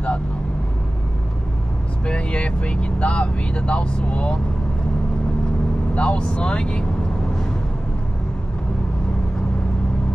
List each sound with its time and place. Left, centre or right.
2.0 s speech: left
5.9 s speech: left